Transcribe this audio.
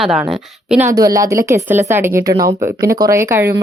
അതാണ്. പിന്നെ അതുമല്ല അതിലൊക്കെ SLS അടങ്ങിയിട്ടുണ്ടാവും. പിന്നെ കുറേ കഴിയുമ്പോൾ.